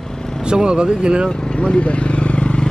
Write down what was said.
上我家己近咯，慢啲。